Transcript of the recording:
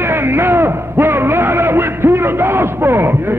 Now will line up with Peter's gospel.